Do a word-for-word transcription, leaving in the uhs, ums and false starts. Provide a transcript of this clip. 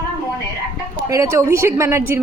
এটা হচ্ছে অভিষেক ব্যানার্জির।